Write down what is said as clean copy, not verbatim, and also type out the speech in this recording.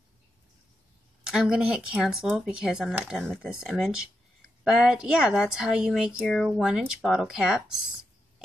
I'm going to hit cancel because I'm not done with this image. But yeah, that's how you make your 1-inch bottle caps.